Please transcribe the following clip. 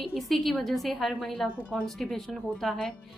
इसी की वजह से हर महिला को कॉन्स्टिपेशन होता है।